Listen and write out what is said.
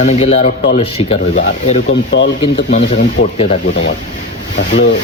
গেলে আরো টলের শিকার হইবে। আর এরকম টল কিন্তু মানুষ এখন করতে থাকবে তোমার। আসলে।